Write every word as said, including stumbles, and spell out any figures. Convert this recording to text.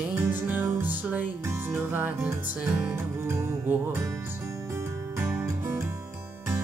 Chains, no slaves, no violence, and no wars.